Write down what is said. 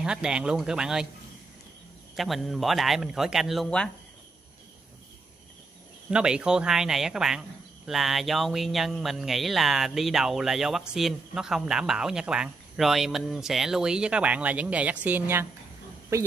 Hết đàn luôn các bạn ơi. Chắc mình bỏ đại mình khỏi canh luôn quá. Nó bị khô thai này á các bạn, là do nguyên nhân mình nghĩ là đi đầu là do vaccine nó không đảm bảo nha các bạn. Rồi mình sẽ lưu ý với các bạn là vấn đề vaccine nha. Ví